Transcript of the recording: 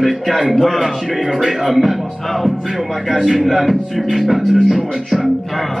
The gang, she don't even rate her man. Three of my guys soon land, soon be back to the drill and trap.